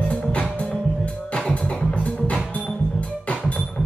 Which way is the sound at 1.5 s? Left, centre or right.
Left.